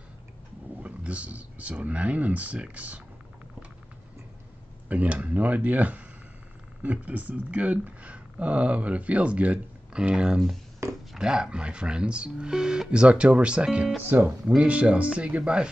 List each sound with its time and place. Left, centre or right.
0.7 s speech: right
4.8 s speech: right
10.8 s a sound: right
11.1 s speech: centre
14.0 s speech: right
14.7 s speech: right